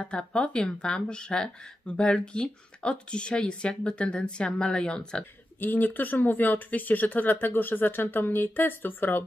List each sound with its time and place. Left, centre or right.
0.0 s speech: centre
5.6 s speech: left